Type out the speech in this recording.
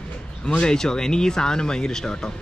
നമുക്ക് കഴിച്ചു നോക്കാം. എനിക്ക് ഈ സാധനം ഭയങ്കര ഇഷ്ടമാണ് കേട്ടോ.